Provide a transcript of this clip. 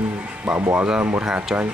bảo bỏ ra một hạt cho anh.